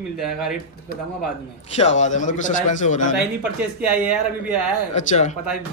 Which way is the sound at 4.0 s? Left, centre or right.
Centre.